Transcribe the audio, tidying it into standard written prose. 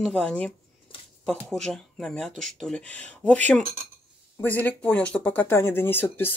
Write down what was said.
Они похожи на мяту, что ли. В общем, базилик понял, что пока Таня донесет песок,